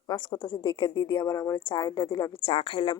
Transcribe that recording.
কাজ করতেছি দেখে দিদি আবার আমার চা এনে দিল, আমি চা খাইলাম।